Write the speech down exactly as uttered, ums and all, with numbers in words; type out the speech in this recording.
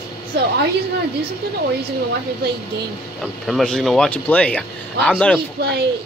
So are you gonna do something, or are you just gonna watch me play a game? I'm pretty much just gonna watch you play. I'm not Watch me a play.